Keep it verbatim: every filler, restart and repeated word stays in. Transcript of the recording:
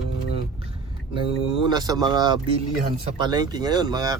Nangunguna sa mga bilihan sa palengke ngayon, mga.